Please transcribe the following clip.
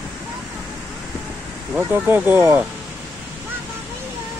Go, go, go, go.